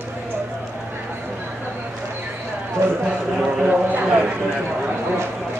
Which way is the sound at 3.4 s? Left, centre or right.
Right.